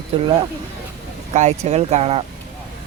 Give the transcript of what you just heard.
ത്തുള്ള കാഴ്ചകൾ കാണാം.